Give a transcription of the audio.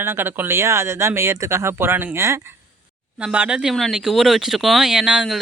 கிடக்கும் இல்லையா, அதை தான் மேயறதுக்காக போகிறானுங்க. நம்ம அடர் தீவனம் இன்றைக்கி ஊற வச்சுருக்கோம். ஏன்னா அதுங்களுக்கு.